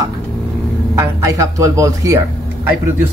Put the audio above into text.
And I have 12 volts here. I produce